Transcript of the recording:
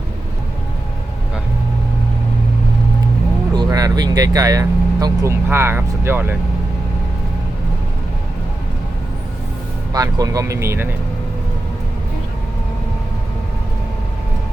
ไป โอ้ดูขนาดวิ่งไกลๆนะต้องคลุมผ้าครับสุดยอดเลย บ้านคนก็ไม่มีนะเนี่ย